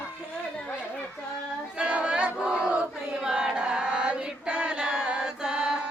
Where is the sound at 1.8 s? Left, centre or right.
Centre.